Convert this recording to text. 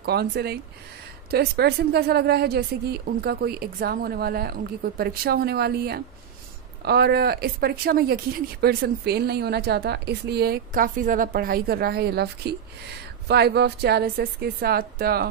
कौन से नहीं। तो इस पर्सन का ऐसा लग रहा है जैसे कि उनका कोई एग्ज़ाम होने वाला है, उनकी कोई परीक्षा होने वाली है और इस परीक्षा में यकीनन ये पर्सन फेल नहीं होना चाहता, इसलिए काफ़ी ज़्यादा पढ़ाई कर रहा है ये लव की। Five of chalices के साथ।